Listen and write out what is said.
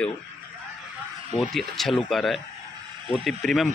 बहुत ही अच्छा लुक आ रहा है, बहुत ही प्रीमियम।